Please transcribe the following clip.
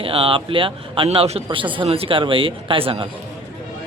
आपल्या अन्न औषध प्रशासनाची कारवाई आहे. काय सांगाल?